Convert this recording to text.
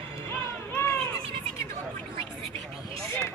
Que vitaminas é que andam a pôr no leite dos bebês?